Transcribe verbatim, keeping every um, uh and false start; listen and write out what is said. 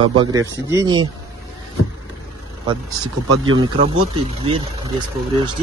Обогрев сидений. Под, стеклоподъемник работает, дверь без повреждений.